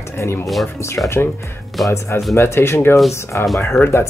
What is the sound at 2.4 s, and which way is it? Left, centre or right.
Speech, left.